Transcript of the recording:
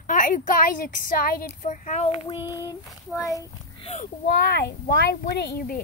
Are you guys excited for Halloween? Like, why? Why wouldn't you be?